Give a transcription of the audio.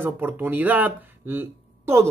Oportunidad, todo.